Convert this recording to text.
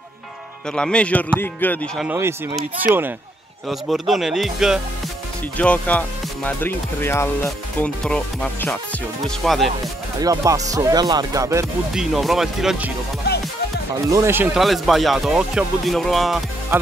Per la Major League, 19ª edizione dello Sbordone League, si gioca Madrid Real contro Marciazio. Due squadre, arriva Basso che allarga per Buddino, prova il tiro a giro, pallone centrale sbagliato, occhio a Buddino, prova ad